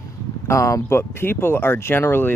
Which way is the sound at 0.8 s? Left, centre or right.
Left.